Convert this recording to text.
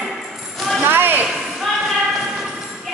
Nice.